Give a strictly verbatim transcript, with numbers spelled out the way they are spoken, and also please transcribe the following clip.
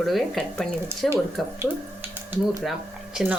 கூடவே கட் பண்ணி வச்ச ஒரு கப்பு நூறு கிராம் சின்ன.